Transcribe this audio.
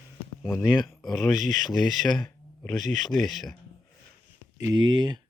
Вони розійшлися, розійшлися. І.